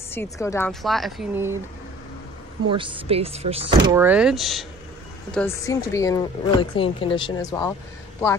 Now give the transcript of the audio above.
Seats go down flat if you need more space for storage. It does seem to be in really clean condition as well. Black.